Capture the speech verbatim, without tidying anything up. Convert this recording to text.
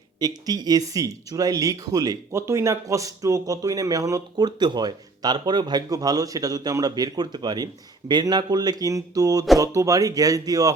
একটি এসি চূড়ায় লিক হলে কতই না কষ্ট, কতই না মেহনত করতে হয়, তারপরেও ভাগ্য ভালো সেটা যদি আমরা বের করতে পারি। বের না করলে কিন্তু যতবারই গ্যাস দেওয়া।